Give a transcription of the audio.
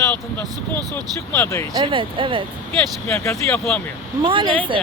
Altında sponsor çıkmadığı için Evet. gençlik merkezi yapılamıyor. Maalesef.